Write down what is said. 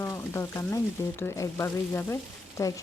দরকার নেই, যেহেতু একভাবেই যাবে। তো।